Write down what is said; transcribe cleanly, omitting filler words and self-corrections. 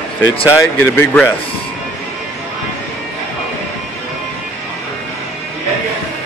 Stay tight, get a big breath.